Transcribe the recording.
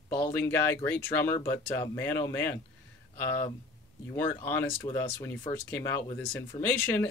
Balding guy, great drummer, but man, oh man, you weren't honest with us when you first came out with this information.